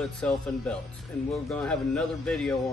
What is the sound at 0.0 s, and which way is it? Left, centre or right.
Speech, centre.